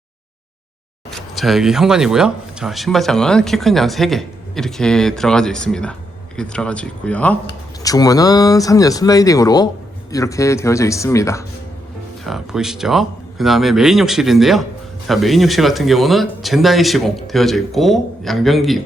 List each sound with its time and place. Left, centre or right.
1.1 s speech: centre